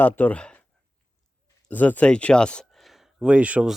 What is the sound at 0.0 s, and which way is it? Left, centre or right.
Speech, left.